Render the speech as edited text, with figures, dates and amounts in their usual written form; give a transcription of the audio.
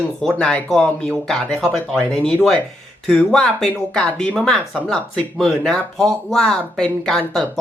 โค้ชนายก็มีโอกาสได้เข้าไปต่อยในนี้ด้วย ถือว่าเป็นโอกาสดีมากๆสำหรับ 10 หมื่นนะ เพราะว่าเป็นการเติบโต